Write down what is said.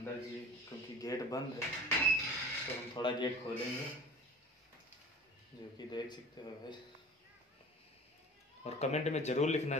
अंदर जी, क्योंकि गेट बंद है तो हम थोड़ा गेट खोलेंगे, जो कि देख सकते हो भाई। और कमेंट में ज़रूर लिखना।